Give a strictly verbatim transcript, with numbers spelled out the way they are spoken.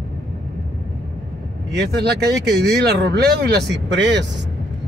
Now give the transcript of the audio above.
Y esta es la calle que divide la Robledo y la Ciprés.